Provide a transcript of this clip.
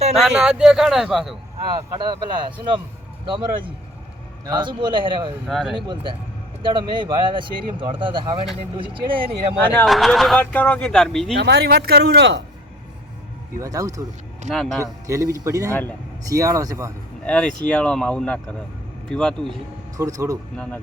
ના ના, આ દેખાણા છે પાછું. આ ખડા પેલા શું નામ, ડોમરોજી. હા. શું બોલે હેરે ભાઈ? હા રે. નહીં બોલતા. એક દાડો મેં ભાળ્યા હતા, શેરીમાં દોડતા હતા, હાવણી લઈને ડોશી ચડે નહીં હીરા મોરે. અને આ ઉયોની વાત કરો કે તાર બીજી? તમારી વાત કરું રો. પીવા જાવું થોડું. ના ના. થેલી બીજી પડી ને. હાલે. શિયાળો છે પાછો. અરે, શિયાળામાં આવું ના કરે, પીવાતું છે. થોડું થોડું. ના ના.